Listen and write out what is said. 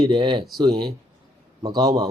တယ်ဆိုရင် မကောင်းပါ။